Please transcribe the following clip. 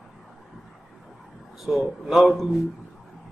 So now to